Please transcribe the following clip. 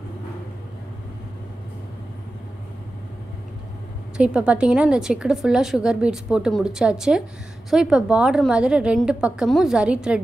So இப்போ பார்த்தீங்கன்னா இந்த செக்குடு ஃபுல்லாக சுகர் பீட்ஸ் போட்டு முடிச்சாச்சு. ஸோ இப்போ பார்டர் மாதிரி ரெண்டு பக்கமும் ஜரி த்ரெட்.